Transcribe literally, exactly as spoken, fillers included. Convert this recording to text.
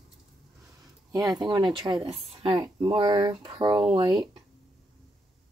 Yeah, I think I'm gonna try this. All right, more pearl white.